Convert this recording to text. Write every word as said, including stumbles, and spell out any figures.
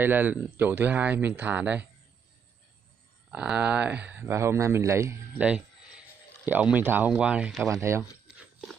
Đây là chỗ thứ hai mình thả đây. À, và hôm nay mình lấy đây cái ống mình thả hôm qua này, các bạn thấy không?